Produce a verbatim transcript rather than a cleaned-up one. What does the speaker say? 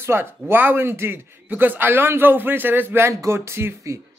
What? Wow, indeed. Because Alonso will finish the race behind Gotifi.